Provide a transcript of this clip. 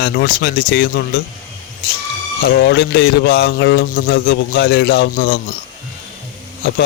Announcement ചെയ്യുന്നുണ്ട്, റോഡിന്റെ ഇരുഭാഗങ്ങളിലും നിങ്ങൾക്ക് പൊങ്കാല ഇടാവുന്നതെന്ന്. അപ്പോൾ.